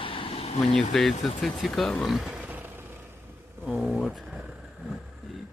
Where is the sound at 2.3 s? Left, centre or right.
Centre.